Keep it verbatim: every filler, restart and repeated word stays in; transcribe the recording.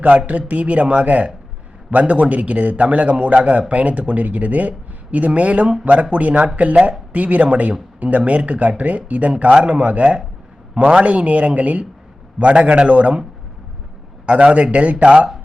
காற்று தீவிரமாக வந்து கொண்டிருக்கிறது, தமிழகம் ஊடாக பயணித்து கொண்டிருக்கிறது. இது மேலும் வரக்கூடிய நாட்களில் தீவிரமடையும் இந்த மேற்கு காற்று. இதன் காரணமாக மாலை நேரங்களில் வடகடலோரம், அதாவது டெல்டா.